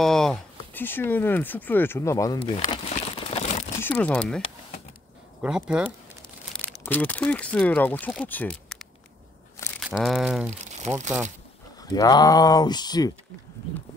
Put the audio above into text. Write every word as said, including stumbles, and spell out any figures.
아, 티슈는 숙소에 존나 많은데 티슈를 사왔네. 그리고 핫팩, 그리고 트윅스라고 초코칩. 아, 고맙다. 야, 씨.